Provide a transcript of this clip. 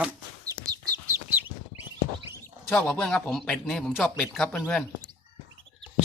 ชอบกว่าเพื่อนครับผมเป็ดนี่ผมชอบเป็ดครับเพื่อนๆ